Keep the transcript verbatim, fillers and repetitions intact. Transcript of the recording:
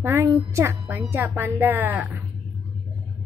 Panca, panca panda.